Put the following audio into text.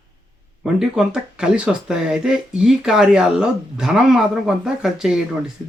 వంటివి కొంత కలిసి వస్తాయి. అయితే ఈ కార్యాల్లో ధనం మాత్రం కొంత ఖర్చు అయ్యేటువంటి స్థితి.